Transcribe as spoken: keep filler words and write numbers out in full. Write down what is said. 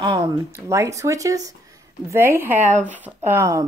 Um, light switches, they have um,